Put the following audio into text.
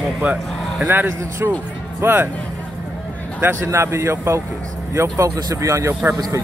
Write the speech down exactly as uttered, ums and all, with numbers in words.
But, and that is the truth. But that should not be your focus. Your focus should be on your purpose for